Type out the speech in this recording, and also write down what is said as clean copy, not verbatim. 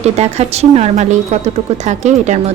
দেখাচ্ছি নর্মালি কতটুকু থাকে এটার মধ্যে।